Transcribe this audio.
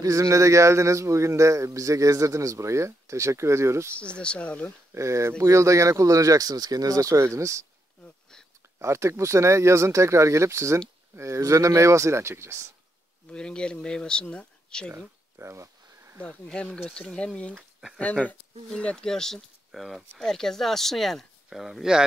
Bizimle de geldiniz. Bugün de bize gezdirdiniz burayı. Teşekkür ediyoruz. Siz de sağ olun. Bu yılda gene kullanacaksınız. Kendiniz de söylediniz. Artık bu sene yazın tekrar gelip sizin üzerine meyvasıyla çekeceğiz. Buyurun gelin meyvesini çekin. Tamam. Bakın hem götürün hem yiyin hem millet görsün. Tamam. Herkes de açsın yani. Tamam. Yani.